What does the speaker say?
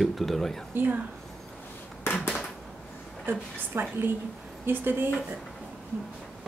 Tilt to the right. Yeah. Slightly. Yesterday.